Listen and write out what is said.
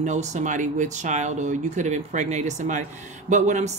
Know somebody with child, or you could have impregnated somebody. But what I'm